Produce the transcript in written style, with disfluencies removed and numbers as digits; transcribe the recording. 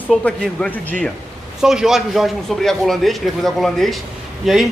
Solto aqui durante o dia. Só o Jorge começou a brigar com o holandês, queria cruzar com o holandês. E aí